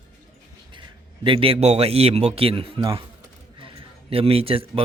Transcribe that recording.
เด็กๆ บอกว่าอิ่มบ่กินเนาะ เดี๋ยวมีจะ